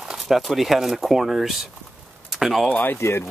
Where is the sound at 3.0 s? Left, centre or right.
Left.